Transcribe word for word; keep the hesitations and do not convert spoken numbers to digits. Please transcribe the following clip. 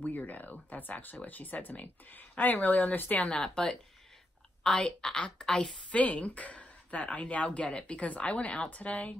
Weirdo. That's actually what she said to me. I didn't really understand that, but I, I, I think that I now get it because I went out today.